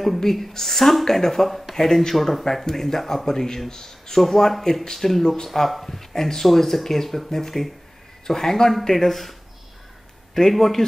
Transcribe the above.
Could be some kind of a head and shoulder pattern in the upper regions. So far it still looks up, and so is the case with Nifty. So hang on, traders, trade what you